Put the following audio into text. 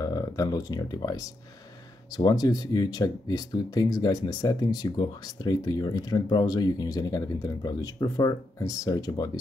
downloads on your device. So once you check these two things, guys, in the settings, you go straight to your internet browser. You can use any kind of internet browser you prefer and search about this.